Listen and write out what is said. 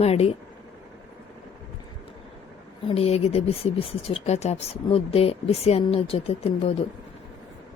ಮಾಡಿ. ನೋಡಿ ಹೇಗಿದೆ ಬಿಸಿ ಬಿಸಿ ಚುರ್ಕಾ ಚಾಪ್ಸ್. ಮುದ್ದೆ, ಬಿಸಿ ಅನ್ನದ ಜೊತೆ ತಿನ್ಬೋದು.